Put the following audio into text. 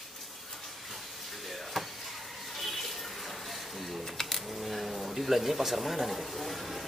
Iya. Oh, dia belanjanya pasar mana nih, Teh?